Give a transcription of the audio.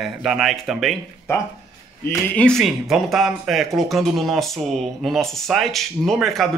Da Nike também, tá? E, enfim, vamos estar colocando no nosso site, no Mercado.